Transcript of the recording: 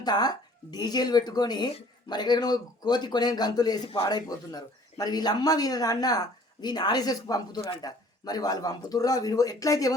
డీజేలు పెట్టుకొని మరి ఎక్కడికైనా కోతి కొనే గంతులు వేసి పాడైపోతున్నారు. మరి వీళ్ళమ్మ వీళ్ళ నాన్న వీని ఆర్ఎస్ఎస్కి పంపుతున్నారంట. మరి వాళ్ళు పంపుతుర్రా వీడు ఎట్లయితే.